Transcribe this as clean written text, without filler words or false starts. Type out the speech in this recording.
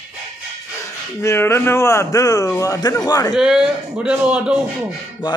میړه نه واده، واده نه غواړې؟ بوډۍ به واده وکړو.